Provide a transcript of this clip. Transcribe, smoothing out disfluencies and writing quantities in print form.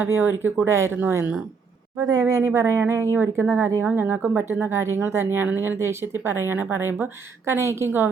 നവ്യ ഒരുക്കിക്കൂടായിരുന്നോ എന്ന്. അപ്പോൾ ദേവയാനി പറയുകയാണ്, ഈ ഒരുക്കുന്ന കാര്യങ്ങൾ ഞങ്ങൾക്കും പറ്റുന്ന കാര്യങ്ങൾ തന്നെയാണെന്ന് ഇങ്ങനെ ദേഷ്യത്തിൽ പറയുകയാണ്. പറയുമ്പോൾ കനകയ്ക്കും.